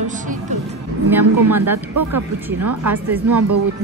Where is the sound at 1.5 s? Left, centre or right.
Centre.